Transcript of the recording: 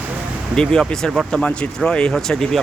DB অফিসের বর্তমান চিত্র। এই হচ্ছে ডিবি।